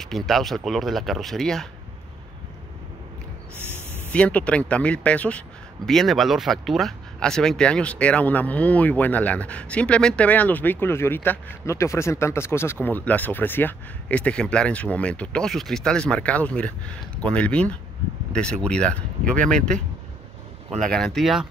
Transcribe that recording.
Pintados al color de la carrocería. 130,000 pesos. Viene valor factura. Hace 20 años era una muy buena lana. Simplemente vean los vehículos de ahorita, no te ofrecen tantas cosas como las ofrecía este ejemplar en su momento. Todos sus cristales marcados, miren, con el VIN de seguridad. Y obviamente con la garantía.